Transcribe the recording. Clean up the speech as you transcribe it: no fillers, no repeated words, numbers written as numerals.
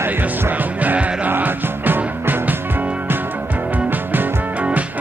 Jeszcze umierać.